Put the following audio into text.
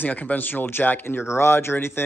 A conventional jack in your garage or anything.